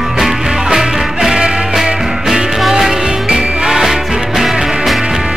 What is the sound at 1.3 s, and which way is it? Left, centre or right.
Music, right.